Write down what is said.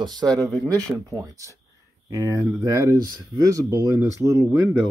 A set of ignition points, and that is visible in this little window.